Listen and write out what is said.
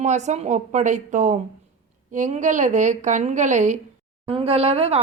வசம் ஒப்படைத்தோம். எங்களது கண்களை தங்களது.